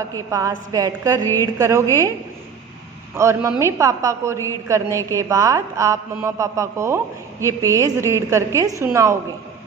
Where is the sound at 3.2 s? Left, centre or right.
Centre.